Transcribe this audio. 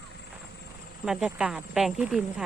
บรรยากาศแปลงที่ดินค่ะ